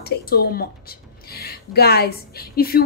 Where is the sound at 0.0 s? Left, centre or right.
Left.